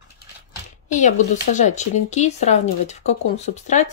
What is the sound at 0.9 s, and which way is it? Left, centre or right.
Speech, left.